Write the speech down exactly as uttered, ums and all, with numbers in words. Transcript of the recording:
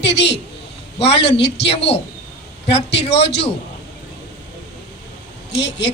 ఇది వాళ్ళు నిత్యము ప్రతిరోజు. ఈ.